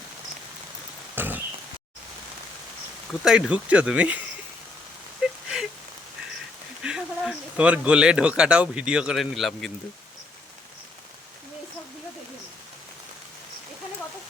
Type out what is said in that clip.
কোথায় ঢুকছো তুমি? তোমার গোলে ঢোকাটাও ভিডিও করে নিলাম কিন্তু। তুমি এইসবগুলো দেখে নাও। এখানে কত।